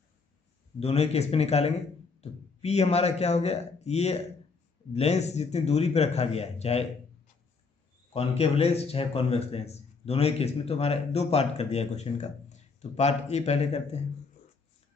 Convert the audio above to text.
दोनों ही केस में निकालेंगे। तो P हमारा क्या हो गया, ये लेंस जितनी दूरी पर रखा गया है, चाहे कॉन्केव लेंस चाहे कॉन्वेक्स लेंस, दोनों ही केस में, तो हमारा दो पार्ट कर दिया है क्वेश्चन का। तो पार्ट ए पहले करते हैं।